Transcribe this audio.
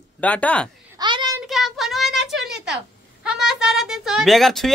डांटा। अरे उनके हम फोनवा ना छूली तो हम सारा दिन सो। बगैर छुए।